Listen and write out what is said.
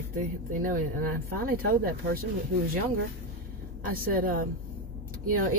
If they know it. And I finally told that person who was younger, I said, you know,